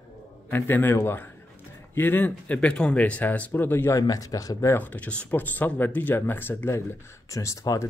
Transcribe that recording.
Yəni demək olar. Yerin beton versəz, burada yay mətbəxi və yaxud da ki, sport zal və digər məqsədlər üçün istifadə.